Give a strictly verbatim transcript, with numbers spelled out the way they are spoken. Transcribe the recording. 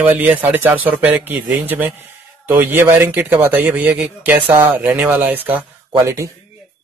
वाली है साढ़े चार सौ रुपए की रेंज में। तो ये वायरिंग किट का बताइए भैया कि कैसा रहने वाला है इसका क्वालिटी।